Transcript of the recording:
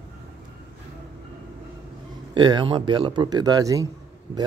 É uma bela propriedade, hein?